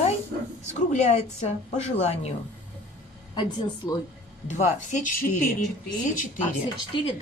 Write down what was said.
Скругляется по желанию. Один слой. Два. Все четыре. Четыре. Все четыре. А все четыре,